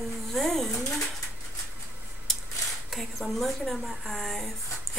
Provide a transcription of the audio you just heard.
And then, okay, because I'm looking at my eyes.